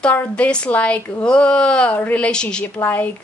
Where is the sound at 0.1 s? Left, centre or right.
Left.